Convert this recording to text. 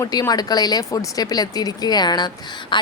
മുട്ടിയും അടുക്കളയിലെ ഫുഡ് സ്റ്റെപ്പിൽ എത്തിയിരിക്കുകയാണ്.